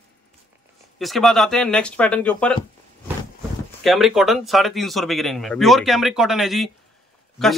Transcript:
इसके बाद आते हैं नेक्स्ट पैटर्न के ऊपर, कैमरिक कॉटन 350 रुपए की रेंज में, pure cambric cotton है जी।